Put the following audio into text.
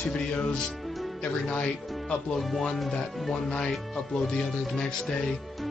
Two videos every night, upload one that one night, upload the other the next day.